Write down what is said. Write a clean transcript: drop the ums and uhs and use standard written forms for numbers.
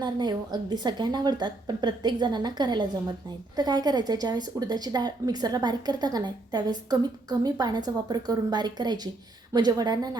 नाही हो, अगदी सगळ्यांना आवडतात, पण प्रत्येक जणांना करायला जमत नाही. तर काय करायचं आहे, ज्यावेळेस उडदाची डाळ मिक्सरला बारीक करता का नाही, त्यावेळेस कमीत कमी पाण्याचा वापर करून बारीक करायची, म्हणजे वड्यांना.